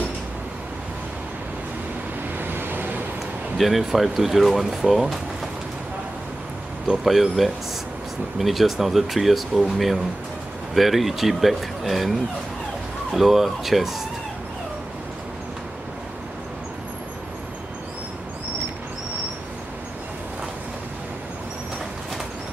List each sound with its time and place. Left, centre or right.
2.3 s vehicle: right
3.5 s speech: centre
6.9 s speech: centre